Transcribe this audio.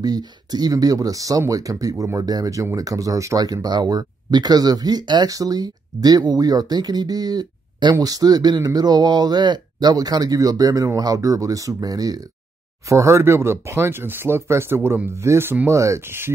Be to even be able to somewhat compete with him or damage him when it comes to her striking power. Because if he actually did what we are thinking he did and was stood been in the middle of all that, that would kind of give you a bare minimum of how durable this Superman is. For her to be able to punch and slugfest it with him this much, she